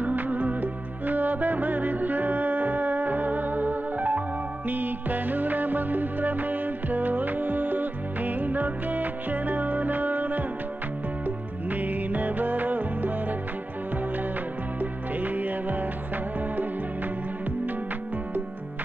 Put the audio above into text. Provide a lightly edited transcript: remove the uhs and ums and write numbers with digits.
అదమరిచా. నీ కనుల మంత్రమేంటో నేనొకే క్షణంలోన నేనెవరో మరచిపోయా, చేయవా సాయం.